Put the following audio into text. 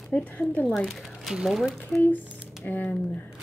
They tend to like lowercase and